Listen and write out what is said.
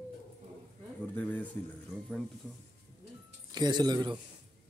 गुरुदेव ऐसी लग रहा हो पेंट तो। कैसे लग रहा हो?